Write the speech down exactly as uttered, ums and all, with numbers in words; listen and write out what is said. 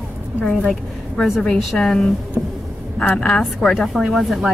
Very like reservation um, esque, where it definitely wasn't like